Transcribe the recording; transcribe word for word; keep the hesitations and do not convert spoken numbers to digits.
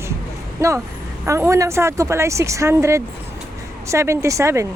No, ang unang sahod ko pala ay six hundred seventy-seven.